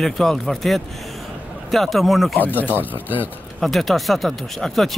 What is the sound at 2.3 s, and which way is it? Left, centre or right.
Speech, left.